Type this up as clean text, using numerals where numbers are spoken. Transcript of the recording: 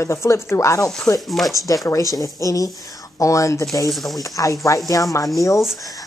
The Flipthrough, I don't put much decoration, if any, on the days of the week. I write down my meals.